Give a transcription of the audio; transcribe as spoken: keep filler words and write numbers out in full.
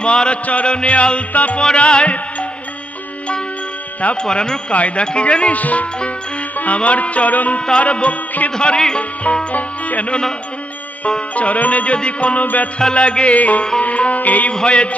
আমার চরণে আলতা পরায়। তা পরানোর কায়দা কি জানিস? আমার চরণ তার বক্ষে ধরে, কেননা চরণে যদি কোনো ব্যথা লাগে এই ভয়ে।